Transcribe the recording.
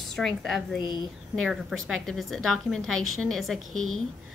Strength of the narrative perspective is that documentation is a key.